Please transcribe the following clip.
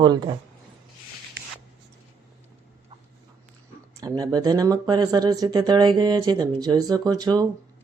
ભૂલતા. આપણા બધા નમકપારા સરસ રીતે તળાઈ ગયા છે, તમે જોઈ શકો છો.